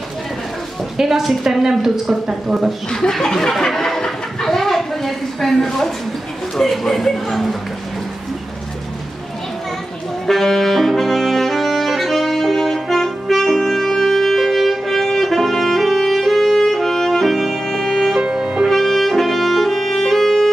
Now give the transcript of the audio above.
Én azt hittem, nem tudsz kottát olvasni. Lehet, hogy ez is benne volt.